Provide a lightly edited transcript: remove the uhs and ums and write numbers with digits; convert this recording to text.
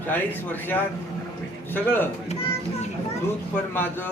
40 वर्षात सगळं दूध पण माझं.